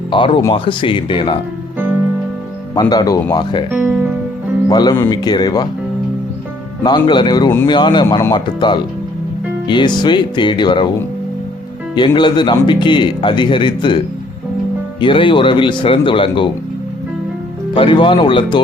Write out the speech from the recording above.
ஆர்வமாக செய்கின்றேனா? மன்றாடுவோமாக. வல்லமை மிக்க இறைவா, நாங்கள் அனைவரும் உண்மையான மனமாற்றத்தால் இயேசுவை தேடி வரவும், எங்களது நம்பிக்கையை அதிகரித்து இறை உறவில் சிறந்து விளங்கவும், பரிவான உள்ளத்தோடு.